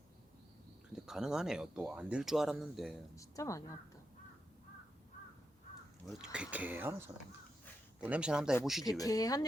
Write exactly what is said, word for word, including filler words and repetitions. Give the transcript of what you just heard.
근데 가능하네요. 또 안 될 줄 알았는데. 진짜 많이 왔다. 왜 쾌쾌하는 사람. 또 냄새 난다 해보시지 왜. 개한.